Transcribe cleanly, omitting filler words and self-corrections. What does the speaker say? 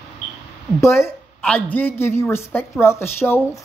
But I did give you respect throughout the show.